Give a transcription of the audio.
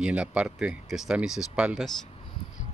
Y en la parte que está a mis espaldas.